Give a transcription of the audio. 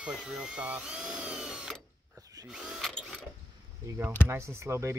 Push real soft. That's what she said. There you go. Nice and slow, baby.